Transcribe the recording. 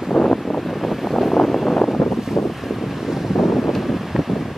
(no speech)